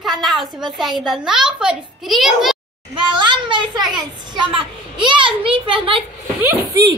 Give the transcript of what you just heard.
Canal se você ainda não for inscrito. Vai lá no meu Instagram, se chama Yasmin Fernandes, me siga.